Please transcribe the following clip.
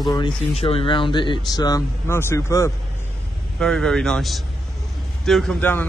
Or anything showing round it. It's no, superb. Very, very nice. Do come down and